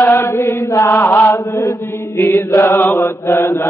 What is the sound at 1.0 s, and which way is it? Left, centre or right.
Mantra, left.